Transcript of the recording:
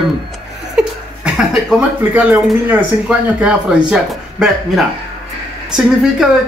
¿Cómo explicarle a un niño de 5 años que es afrodisíaco? Ve, mira, significa de